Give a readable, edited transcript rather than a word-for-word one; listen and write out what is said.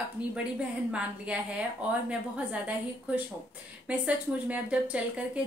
अपनी बड़ी बहन मान लिया है और मैं बहुत ज़्यादा ही खुश हूँ। मैं सचमुच में अब जब चल करके